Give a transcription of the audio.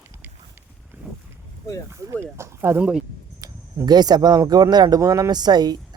അതും പോയി ഗൈസ്. അപ്പോൾ നമുക്ക് ഇവിടുന്ന് 2-3 എണ്ണം മിസ്സായി.